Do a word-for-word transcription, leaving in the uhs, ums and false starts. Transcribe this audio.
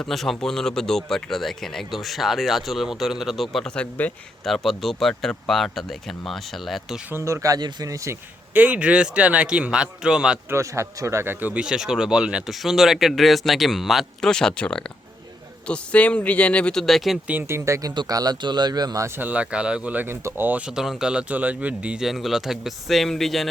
আপনার সম্পূর্ণরূপে দোপাট্টাটা দেখেন, একদম শাড়ির আঁচলের মতো কিন্তু একটা দোপাট্টা থাকবে। তারপর দোপাট্টার পাটা দেখেন, মাশাআল্লাহ এত সুন্দর কাজের ফিনিশিং। এই ড্রেসটা নাকি মাত্র মাত্র সাতশো টাকা, কেউ বিশ্বাস করবে বলেন? এত সুন্দর একটা ড্রেস নাকি মাত্র সাতশো টাকা। তো সেম ডিজাইনের ভিতর দেখেন তিন তিনটা কিন্তু কালার চলে আসবে, মাশাআল্লাহ কালারগুলো কিন্তু অসাধারণ কালার চলে আসবে, ডিজাইনগুলো থাকবে সেম ডিজাইনের।